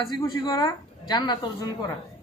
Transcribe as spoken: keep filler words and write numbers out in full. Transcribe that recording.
রাজি খুশি করা, জান্নাত অর্জন করা।